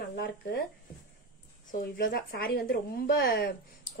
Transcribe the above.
நல்லா இருக்கு. ஸோ இவ்வளோதான். சாரி வந்து ரொம்ப.